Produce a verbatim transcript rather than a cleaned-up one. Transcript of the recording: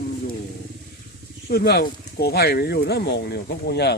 อยู่ ขึ้นมาโกไผ่ไม่อยู่นะมองเนี่ยเขาคงยาก.